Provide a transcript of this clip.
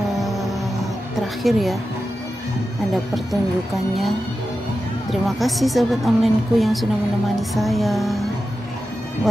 Terakhir ya, ada pertunjukannya. Terima kasih sahabat onlineku yang sudah menemani saya.